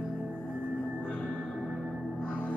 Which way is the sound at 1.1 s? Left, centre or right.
Left.